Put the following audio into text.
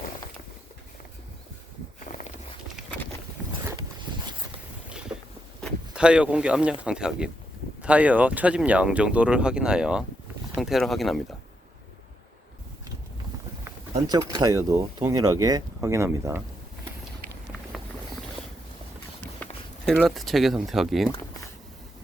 타이어 공기 압력 상태 확인. 타이어 처짐량 정도를 확인하여 상태를 확인합니다. 안쪽 타이어도 동일하게 확인합니다. 테일라이트 체계 상태 확인.